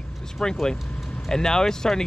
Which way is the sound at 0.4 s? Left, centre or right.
Centre.